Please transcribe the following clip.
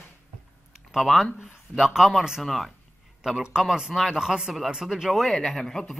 طبعا ده قمر صناعي. طب القمر الصناعي ده خاص بالارصاد الجوية اللي إحنا بنحط.